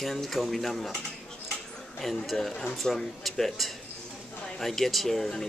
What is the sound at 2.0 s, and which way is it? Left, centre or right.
Speech, centre.